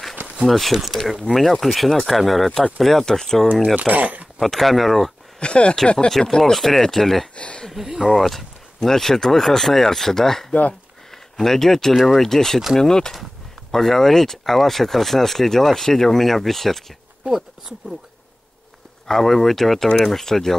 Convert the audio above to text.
Значит, у меня включена камера. Так приятно, что вы меня так под камеру тепло встретили. Вот. Значит, вы красноярцы, да? Да. Найдете ли вы 10 минут поговорить о ваших красноярских делах, сидя у меня в беседке? Вот, супруг. А вы будете в это время что делать?